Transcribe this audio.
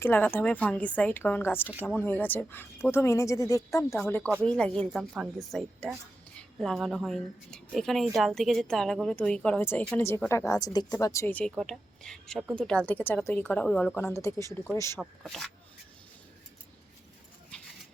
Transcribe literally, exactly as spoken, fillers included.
লাগাতে হবে ফাঙ্গিসাইড, কারণ গাছটা কেমন হয়ে গেছে। প্রথম এনে যদি দেখতাম তাহলে কবেই লাগিয়ে দিতাম ফাঙ্গিসাইডটা, লাগানো হয়নি। এখানে এই ডাল থেকে যে চারাগুলো তৈরি করা হয়েছে, এখানে যে কটা গাছ দেখতে পাচ্ছ, এই যে কটা, সব কিন্তু ডাল থেকে চারা তৈরি করা, ওই অলকানন্দা থেকে শুরু করে সব কটা।